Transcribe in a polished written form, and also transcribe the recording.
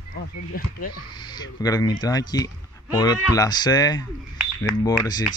Τον Καραδημητράκη, ωραίο πλασέ, δεν μπόρεσε.